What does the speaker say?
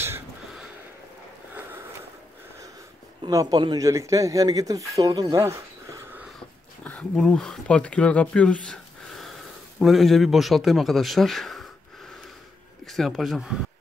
Ne yapalım öncelikle? Yani gittim sordum da bunu partiküler kapıyoruz. Bunları önce bir boşaltayım arkadaşlar. İkisini yapacağım.